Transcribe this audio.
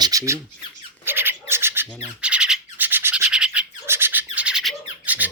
Martin. Yan o.